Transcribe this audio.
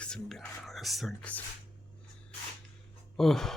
Kızım benim, aslan kızım. Oh.